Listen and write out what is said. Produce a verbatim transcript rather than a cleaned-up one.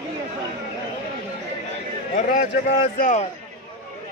الراجل بازار.